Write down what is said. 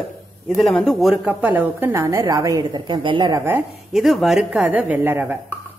இதில் வந்து 1 கப் அளவுக்கு நான் ரவை எடுத்திருக்கேன், வெள்ளை ரவை. இது வறுக்காத வெள்ளை ரவை.